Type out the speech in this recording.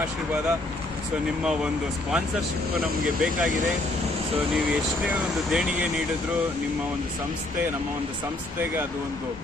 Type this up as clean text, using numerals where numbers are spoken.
ಆಶೀರ್ವಾದ. ಸೊ ನಿಮ್ಮ ಒಂದು ಸ್ಪಾನ್ಸರ್ಶಿಪ್ ನಮಗೆ ಬೇಕಾಗಿದೆ. ಸೊ ನೀವು ಎಷ್ಟೇ ಒಂದು ದೇಣಿಗೆ ನೀಡಿದ್ರು ನಿಮ್ಮ ಒಂದು ಸಂಸ್ಥೆ, ನಮ್ಮ ಒಂದು ಸಂಸ್ಥೆಗೆ ಅದು ಒಂದು.